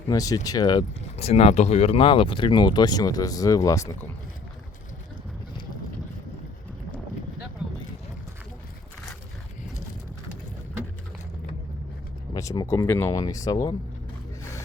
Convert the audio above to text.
Значить, ціна договірна, але потрібно уточнювати з власником. Бачимо комбінований салон.